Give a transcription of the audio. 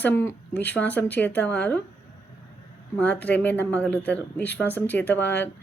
విశ్వాసం చేత వారు మాత్రమే నమ్మగలుగుతారు. విశ్వాసం చేత.